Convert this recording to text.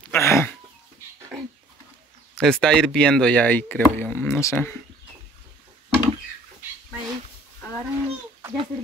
Está hirviendo ya ahí, creo yo. No sé. Ahí, agarren. Ya.